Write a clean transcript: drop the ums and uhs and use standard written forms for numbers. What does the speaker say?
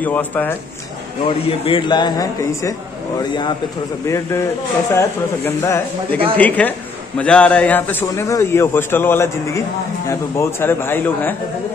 अवस्था है। और ये बेड लाए हैं कहीं से, और यहाँ पे थोड़ा सा बेड कैसा है, थोड़ा सा गंदा है, लेकिन ठीक है, मजा आ रहा है यहाँ पे सोने में। ये हॉस्टल वाला जिंदगी, यहाँ पे बहुत सारे भाई लोग हैं।